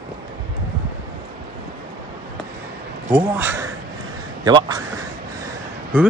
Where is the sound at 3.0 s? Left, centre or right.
Centre.